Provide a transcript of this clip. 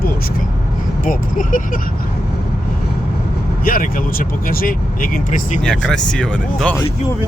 Бошка. Боб. Ярика лучше покажи, як він пристігнувся. Ні, красиво. Да. Ох, ти, він.